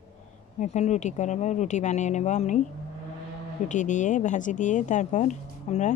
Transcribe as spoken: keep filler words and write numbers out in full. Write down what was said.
এখন রুটি করবো, রুটি বানিয়ে নেব আমি। রুটি দিয়ে ভাজি দিয়ে তারপর আমরা।